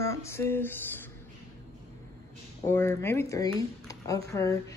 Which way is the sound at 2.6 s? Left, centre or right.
Centre.